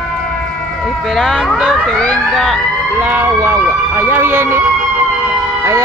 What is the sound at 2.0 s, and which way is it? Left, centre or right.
Speech, centre.